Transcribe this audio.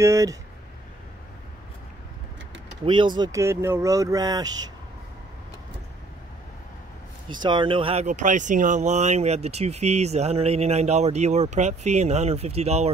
Good. Wheels look good, no road rash. You saw our no haggle pricing online. We had the two fees, the $189 dealer prep fee and the $150